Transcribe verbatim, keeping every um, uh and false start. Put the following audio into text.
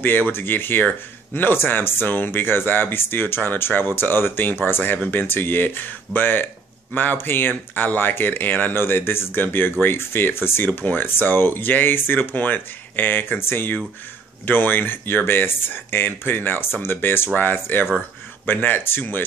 Be able to get here no time soon because I'll be still trying to travel to other theme parks I haven't been to yet. But my opinion, I like it, and I know that this is gonna be a great fit for Cedar Point. So yay, Cedar Point, and continue doing your best and putting out some of the best rides ever, but not too much.